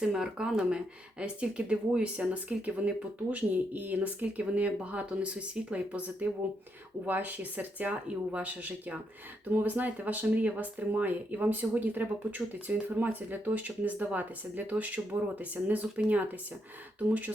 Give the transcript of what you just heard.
Цими арканами, стільки дивуюся, наскільки вони потужні і наскільки вони багато несуть світла і позитиву у ваші серця і у ваше життя. Тому, ви знаєте, ваша мрія вас тримає, і вам сьогодні треба почути цю інформацію для того, щоб не здаватися, для того, щоб боротися, не зупинятися, тому що.